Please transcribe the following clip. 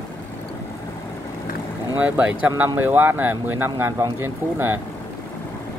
750W này, 15.000 vòng trên phút này.